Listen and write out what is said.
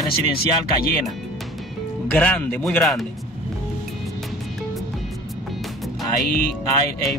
Residencial Cayena. Grande, muy grande. Ahí hay